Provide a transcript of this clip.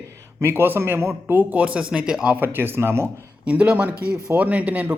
మీకోసం మేము 2 కోర్సెస్ని అయితే ఆఫర్ చేస్తున్నాము. ఇందులో మనకి 499.